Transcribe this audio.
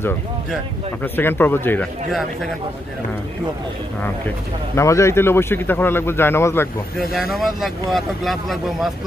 জি। আপনার সেকেন্ড পর্বত যাইরা? জি, আমি সেকেন্ড পর্ব যাইরাম। হ্যাঁ। 2 o'clock। ওকে। নামাজে আইতে হলে অবশ্যই কিতা করা লাগবো? জায়নামাজ লাগবো? জি, জায়নামাজ লাগবো, আতো গ্লাভস লাগবো, মাস্ক।